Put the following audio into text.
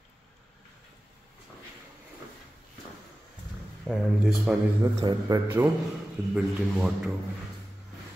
And this one is the third bedroom with built-in wardrobe.